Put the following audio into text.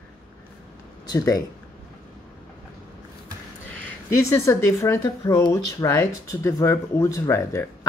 Today. This is a different approach, right, to the verb would rather.